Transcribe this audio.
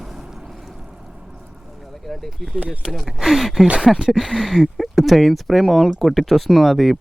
ఇలాంటి స్పీచ్ చేస్తూనే. ఇలాంటి చైన్ స్ప్రే మామూలుగా కొట్టించొస్తున్నాం అది.